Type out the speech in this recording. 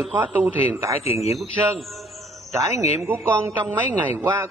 Khóa tu thiền tại Thiền viện Phước Sơn. Trải nghiệm của con trong mấy ngày qua.